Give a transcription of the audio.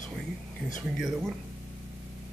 Swing. Can you swing the other one?